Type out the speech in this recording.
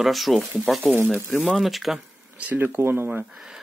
Хорошо упакованная приманочка силиконовая.